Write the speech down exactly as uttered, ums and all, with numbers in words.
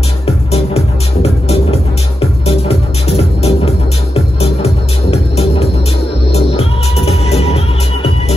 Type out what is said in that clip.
(no speech)